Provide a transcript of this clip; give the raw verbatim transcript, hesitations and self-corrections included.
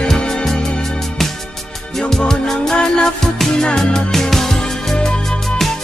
Nyongo na nga nafuti nano te.